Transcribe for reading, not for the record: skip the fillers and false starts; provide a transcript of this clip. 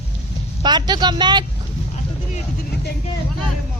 Parthu, come back.